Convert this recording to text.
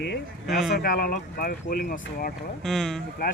వేసవి కాలంలో బాగా కూలింగ్ వస్తుంది వాటర్.